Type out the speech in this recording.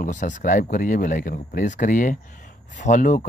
को सब्सक्राइब करिए, bell icon को प्रेस करिए, फॉलो।